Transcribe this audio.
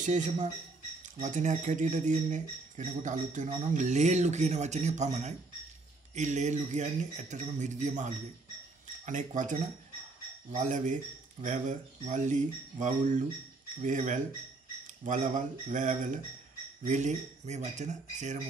විශේෂම වචනයක් හැටියට තියෙන්නේ කෙනෙකුට අලුත් වෙනවා නම් ලේල්ලු කියන වචනය පමණයි. ඒ ලේල්ලු කියන්නේ ඇත්තටම මිරිදිය මාළුවෙක්. අනෙක් වචන වලවේ, වැව, වල්ලි, වවුල්ලු, වේවැල්, වලවල්, වෑවල, වෙලේ මේ වචන සේරම.